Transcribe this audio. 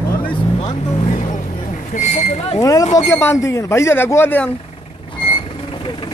ہݨ بوگیاں بند تھی ڳئین بھائی، دے اڳوں دے ہن۔